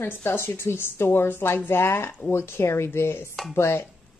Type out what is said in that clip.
Specialty stores like that will carry this, but